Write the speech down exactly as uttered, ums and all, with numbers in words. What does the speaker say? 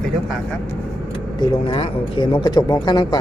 ไปเลี้ยวขวาครับ ตีลงนะ โอเค มองกระจกมองข้างด้านขวา